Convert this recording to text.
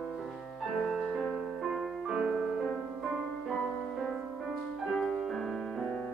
(no speech)